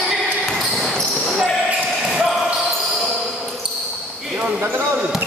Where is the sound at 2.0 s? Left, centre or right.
Centre.